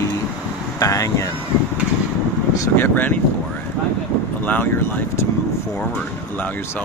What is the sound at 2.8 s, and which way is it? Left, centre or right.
Speech, left.